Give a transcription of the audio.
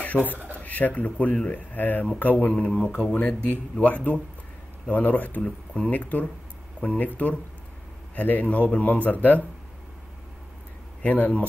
شفت شكل كل مكون من المكونات دي لوحده. لو أنا رحت لل connector هلاقي ان هو بالمنظر ده. هنا.